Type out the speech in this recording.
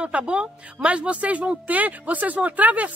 tá bom? Mas vocês vão atravessar.